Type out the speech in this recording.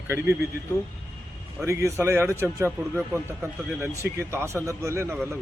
ಕಡಿಮೆ ಬಿದ್ದಿತ್ತು. ಅವರಿಗೆ ಈ ಸಲ 2 ಚಮಚ ಕೊಡಬೇಕು ಅಂತಕ್ಕಂಥದ್ದು ಅನಿಸಿಕೆ ಇತ್ತು. ಆ ಸಂದರ್ಭದಲ್ಲಿ ನಾವೆಲ್ಲ.